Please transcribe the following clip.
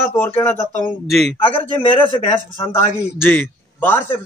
बात और कहना चाहता हूँ। जी। अगर ये मेरे से भैंस पसंद आ गई, जी। बाहर से।